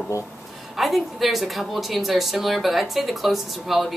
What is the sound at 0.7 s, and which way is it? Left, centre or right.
A woman's voice, centre.